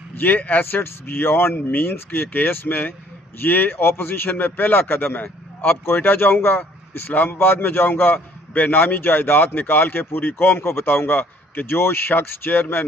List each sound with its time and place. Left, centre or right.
0.2 s a man's voice: left